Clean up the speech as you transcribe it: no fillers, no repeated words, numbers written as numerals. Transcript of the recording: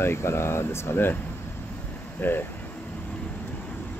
いからですかね。